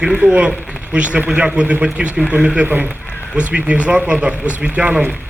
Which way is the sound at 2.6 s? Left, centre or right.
Right.